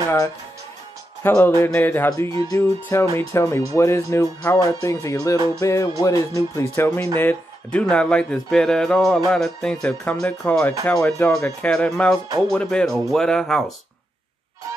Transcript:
High. Hello there, Ned. How do you do? Tell me, what is new? How are things in your little bed? What is new? Please tell me, Ned. I do not like this bed at all. A lot of things have come to call. A cow, a dog, a cat, a mouse. Oh, what a bed. Oh, what a house.